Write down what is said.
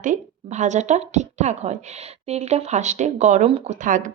ভাজাটা ঠিকঠাক হয়। তেলটা ফার্স্টে গরম থাকবে।